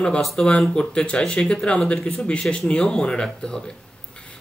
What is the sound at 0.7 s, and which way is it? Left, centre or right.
Speech, centre.